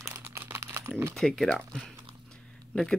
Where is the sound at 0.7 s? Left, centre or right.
Right.